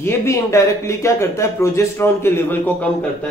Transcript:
ये भी इनडायरेक्टली क्या करता है, प्रोजेस्ट्रॉन के लेवल को कम करता है।